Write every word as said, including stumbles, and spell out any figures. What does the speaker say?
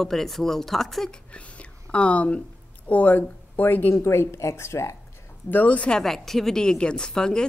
But it's a little toxic, um, or Oregon grape extract. Those have activity against fungus.